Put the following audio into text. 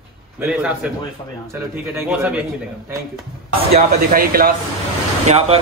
मेरे हिसाब से तो। चलो ठीक है, thank you, वो सब यहीं मिलेगा। Thank you. यहाँ पर दिखाइए क्लास, यहाँ पर।